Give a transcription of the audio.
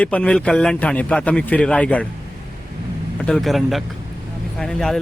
पनवेल कल्याण ठाणे प्राथमिक फेरी रायगड अटल करंडक. आम्ही फायनली आलेलो.